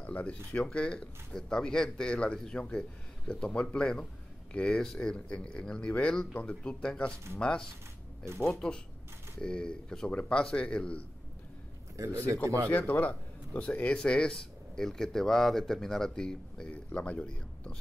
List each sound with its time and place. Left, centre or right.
0.0 s a sound: centre
0.6 s speech: centre
12.0 s speech: right
12.6 s speech: left